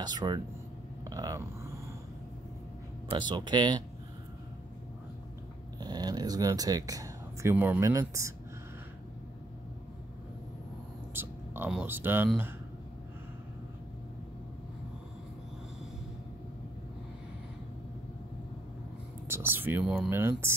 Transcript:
Password, press OK, and it's gonna take a few more minutes. It's almost done. Just a few more minutes.